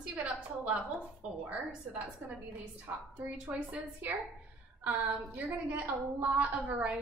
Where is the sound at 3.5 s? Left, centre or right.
Centre.